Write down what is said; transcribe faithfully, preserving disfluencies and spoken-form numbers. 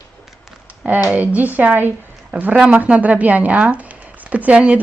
E, Dzisiaj w ramach nadrabiania specjalnie.